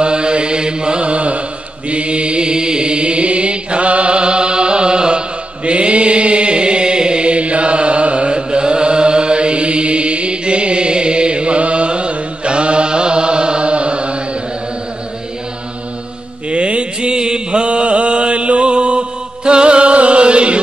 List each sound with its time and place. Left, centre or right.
0.0 s mantra: right
1.9 s chant: right
16.4 s mantra: right